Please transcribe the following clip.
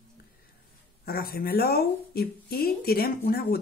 Agafem l'ou i tirem una.